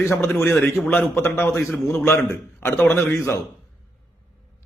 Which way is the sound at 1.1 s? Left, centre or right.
Left.